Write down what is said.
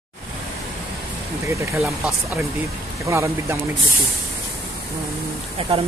এখান থেকে এটা খেলাম 5 RMB। এখন RMBর দাম অনেক বেশি। 1 RMB।